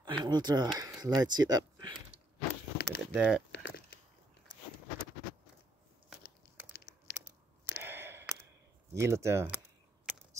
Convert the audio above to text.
Ultra light setup. Look at that. Yellow tail.